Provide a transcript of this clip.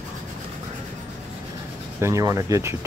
Then you want to get your